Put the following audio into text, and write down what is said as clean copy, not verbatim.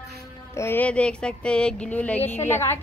तो ये देख सकते हैं ये ग्लू लगी हुई है।